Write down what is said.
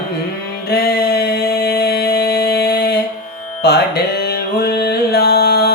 பாடல் உள்ளார்.